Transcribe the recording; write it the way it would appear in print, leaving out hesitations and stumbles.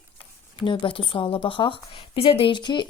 Növbəti suala baxaq. Bizə deyir ki,